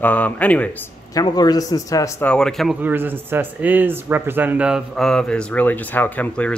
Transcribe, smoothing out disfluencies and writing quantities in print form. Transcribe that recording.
Anyways, chemical resistance test. What a chemical resistance test is representative of is really just how chemically